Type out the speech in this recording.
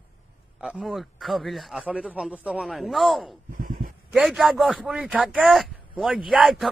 মূৰ্খবিলাক। আঁচনিটোত সন্তুষ্ট হোৱা নাই নেকি? ন, কেইটা গছপুলি থাকে মই জীয়াই থকা।